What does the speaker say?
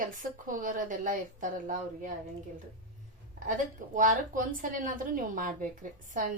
ಕೆಲ್ಸಕ್ಕೆ ಹೋಗೋರದೆಲ್ಲ ಇರ್ತಾರಲ್ಲ, ಅವ್ರಿಗೆ ಆಗಂಗಿಲ್ರಿ. ಅದಕ್ಕೆ ವಾರಕ್ಕೆ ಒಂದ್ಸಲಿನಾದ್ರೂ ನೀವು ಮಾಡ್ಬೇಕ್ರಿ.